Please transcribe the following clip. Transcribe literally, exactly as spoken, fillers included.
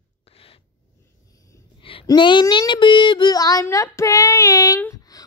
No, no, no, boo boo, I'm not paying.